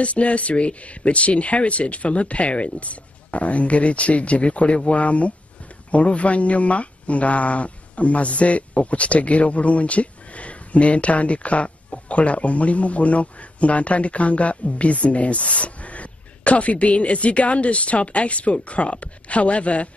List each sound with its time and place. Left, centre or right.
0.0 s speech: left